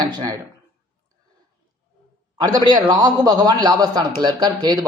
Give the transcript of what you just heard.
Sanction ஆகிடும். அடுத்தபடியாக ராகு பகவான் லாபஸ்தானத்தில் இருக்கார், கேது.